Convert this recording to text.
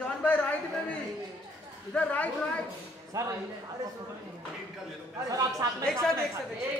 John भाई right में भी, इधर right right. Sir, sir आप साथ में, एक साथ एक साथ।